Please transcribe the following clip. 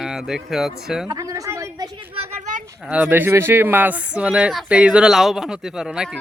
দেখতে পাচ্ছেন। বেশি বেশি মাছ মানে পেয়ে যেন লাভবান হতে পারো নাকি?